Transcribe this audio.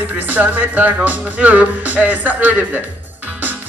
Crystal meth are nothing new. Hey, stop the rhythm there.